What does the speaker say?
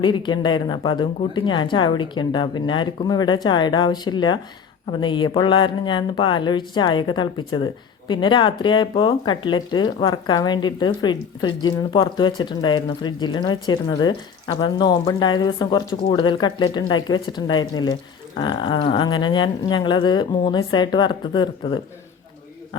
ഇരിക്കണ്ടായിരുന്നു. അപ്പോൾ അതും കൂട്ടി ഞാൻ ചായ കുടിക്കണ്ട. പിന്നെ ആർക്കും ഇവിടെ ചായയുടെ ആവശ്യമില്ല. അപ്പോൾ നെയ്യപ്പുള്ളായിരുന്നു ഞാൻ പാലൊഴിച്ച് ചായയൊക്കെ തിളപ്പിച്ചത്. പിന്നെ രാത്രിയായപ്പോൾ കട്ട്ലറ്റ് വറുക്കാൻ വേണ്ടിയിട്ട് ഫ്രിഡ്ജിൽ നിന്ന് പുറത്ത് വെച്ചിട്ടുണ്ടായിരുന്നു. ഫ്രിഡ്ജിലാണ് വെച്ചിരുന്നത്. അപ്പം നോമ്പുണ്ടായ ദിവസം കുറച്ച് കൂടുതൽ കട്ട്ലറ്റ് ഉണ്ടാക്കി വെച്ചിട്ടുണ്ടായിരുന്നില്ലേ. അങ്ങനെ ഞങ്ങളത് 3 ദിവസമായിട്ട് വറുത്ത് തീർത്തത്.